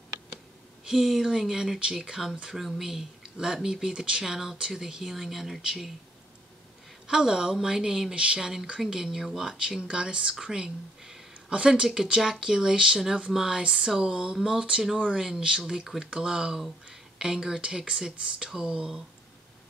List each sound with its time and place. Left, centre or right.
0.8 s speech: centre
4.2 s speech: centre
4.6 s speech: centre
5.1 s speech: centre
7.1 s speech: centre
8.1 s speech: right
8.4 s speech: centre
11.9 s speech: centre